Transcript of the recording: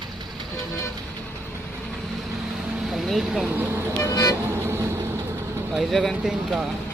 చాలా నీట్గా ఉంది. వైజాగ్ అంటే ఇంకా.